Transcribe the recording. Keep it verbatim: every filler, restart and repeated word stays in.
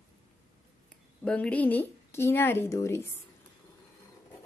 બંગડીની કિનારી દોરીશ.